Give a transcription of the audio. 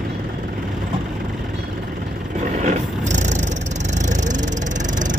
(no speech)